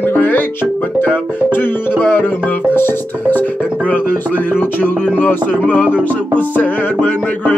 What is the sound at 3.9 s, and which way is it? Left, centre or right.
Music, left.